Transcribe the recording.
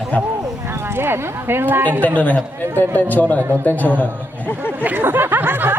ครับ เพลงอะไร เต้นเต้นด้วยไหมครับ เต้นเต้นเต้นโชว์หน่อยนนท์เต้นโชว์หน่อย